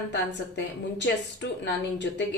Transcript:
ಅಂತ ಅನ್ಸುತ್ತೆ. ಮುಂಚೆ ಅಷ್ಟು ನಾನು ನಿನ್ನ ಜೊತೆಗೆ.